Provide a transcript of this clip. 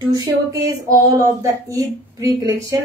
To showcase all of the Eid pre-collection.